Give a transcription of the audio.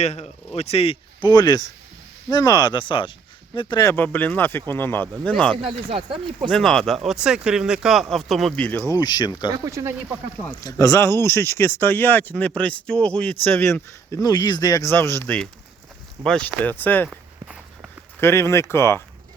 Оцей поліс. Не треба, Саш. Не треба, блін, нафіг воно треба. Не треба. Сигналізація, там мені Не треба. Оце керівника автомобіля, Глущенка. Я хочу на ній покататися. Заглушечки стоять, не пристягується він. Ну, їздить як завжди. Бачите, це керівника.